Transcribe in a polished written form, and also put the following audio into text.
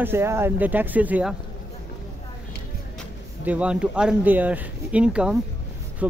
Here and the taxis here. They want to earn their income from.